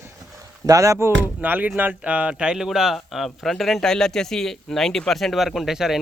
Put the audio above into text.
దాదాపు నాలుగింటి నాలుగు టైర్లు కూడా, ఫ్రంట్ రెండు టైర్లు వచ్చేసి 90% వరకు ఉంటాయి సార్.